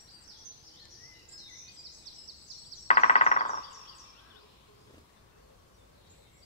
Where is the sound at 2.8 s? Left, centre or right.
Left.